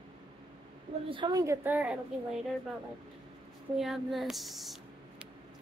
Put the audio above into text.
By the time we get there, it'll be later, but like, we have this.